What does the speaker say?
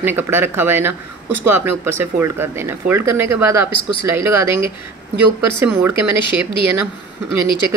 आपने कपड़ा रखा हुआ है ना, उसको आपने ऊपर से फोल्ड कर देना है। फोल्ड करने के बाद आप इसको सिलाई लगा देंगे। जो ऊपर से मोड़ के मैंने शेप दी है ना नीचे के।